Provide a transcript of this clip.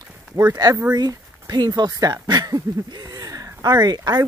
Worth every painful step. All right, I